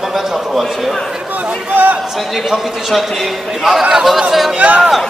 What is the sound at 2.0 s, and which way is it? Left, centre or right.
A man's voice, centre.